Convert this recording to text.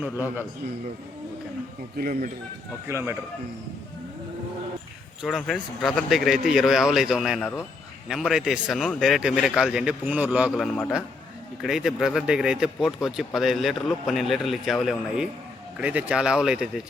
Local. ఓకేనా? 1 kilometre. 1 kilometre. చూడండి friends, brother దగ్గర అయితే 20 ఆవులు అయితే ఉన్నాయన్నారు. నెంబర్ అయితే ఇస్తాను, డైరెక్ట్ మీరే కాల్ చేయండి. పుంగనూరు లోకల్ అనమాట. ఇక్కడైతే బ్రదర్ దగ్గర అయితే పోటుకు వచ్చి 15 లీటర్లు, 12 లీటర్లు ఇచ్చే ఆవులే ఉన్నాయి. ఇక్కడైతే చాలా ఆవులు అయితే తెచ్చారు.